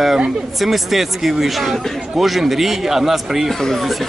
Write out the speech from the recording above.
Це мистецький вишкіл. Кожен рій, а нас приїхали з усіх.